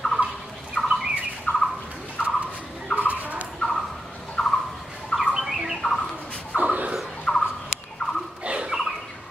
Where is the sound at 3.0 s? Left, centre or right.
Right.